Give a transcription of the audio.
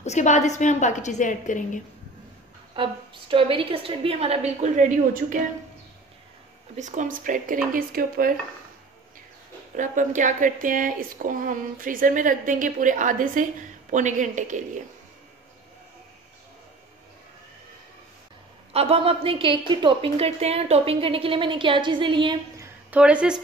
उसके बाद इसमें हम बाकी चीज़ें ऐड करेंगे। अब स्ट्रॉबेरी कस्टर्ड भी हमारा बिल्कुल रेडी हो चुका है। अब इसको हम स्प्रेड करेंगे इसके ऊपर। और अब हम क्या करते हैं, इसको हम फ्रीज़र में रख देंगे पूरे आधे से पौने घंटे के लिए। अब हम अपने केक की टॉपिंग करते हैं। टॉपिंग करने के लिए मैंने क्या चीज़ें ली हैं, थोड़े से।